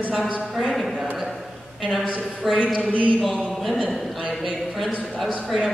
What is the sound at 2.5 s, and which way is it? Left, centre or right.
Speech, left.